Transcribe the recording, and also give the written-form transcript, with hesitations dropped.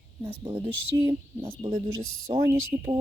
У нас були дощі, у нас були дуже сонячні погоди.